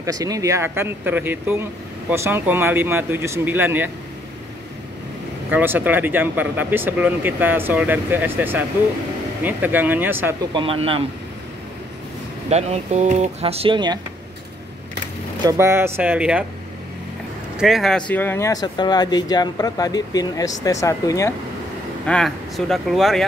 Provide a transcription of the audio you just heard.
Ke sini dia akan terhitung 0,579 ya. Kalau setelah dijumper, tapi sebelum kita solder ke ST1 ini tegangannya 1,6. Dan untuk hasilnya coba saya lihat. Oke, hasilnya setelah di jumper tadi pin ST1-nya, nah sudah keluar ya.